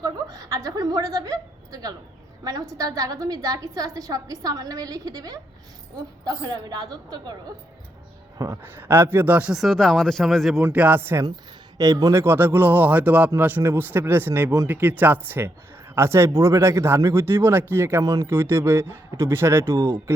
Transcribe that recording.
করবো। আর যখন মরে যাবে তো গেল, মানে হচ্ছে তার জায়গা জমি যা কিছু আছে সব কিছু আমার নামে লিখে দেবে। উফ, তখন আমি রাজত্ব করবো। প্রিয় দর্শক শ্রোতা, আমাদের সামনে যে বোনটি আছেন, এই বোনের কথাগুলো হয়তো বা আপনারা শুনে বুঝতে পেরেছেন এই বোনটি কি চাচ্ছে। আচ্ছা, এই বুড়ো বেটা কি ধার্মিক হইতে হইব না কি কেমন কি হইতে হইবে, একটু বিষয়টা একটু।